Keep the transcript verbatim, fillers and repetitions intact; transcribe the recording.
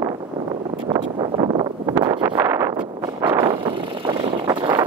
(no speech)